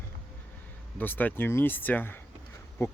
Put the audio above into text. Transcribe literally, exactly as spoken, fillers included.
Достатньо місця. По.